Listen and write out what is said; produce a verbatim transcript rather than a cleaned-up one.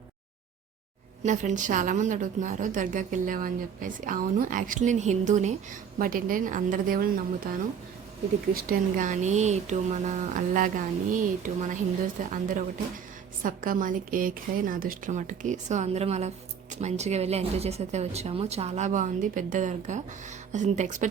నా ఫ్రెండ్స్ చాలామంది అడుగుతున్నారు దర్గాకి వెళ్ళావా అని చెప్పేసి. అవును, యాక్చువల్లీ నేను హిందూనే, బట్ ఏంటంటే నేను అందరి దేవుళ్ళని నమ్ముతాను. ఇటు క్రిస్టియన్ కానీ, ఇటు మన అల్లా కానీ, ఇటు మన హిందూస్ అందరూ ఒకటే. సబ్కా మాలిక్ ఏక్ హై నా దృష్టిలో మటుకి. సో అందరం అలా మంచిగా వెళ్ళి ఎంజాయ్ చేసి అయితే వచ్చాము. చాలా బాగుంది పెద్ద దర్గా. అసలు ఇంత ఎక్స్పెక్ట్.